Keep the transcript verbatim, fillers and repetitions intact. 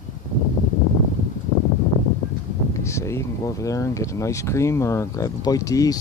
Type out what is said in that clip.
Say you can go over there and get an ice cream or grab a bite to eat.